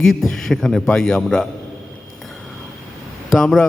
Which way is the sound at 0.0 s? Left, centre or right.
Centre.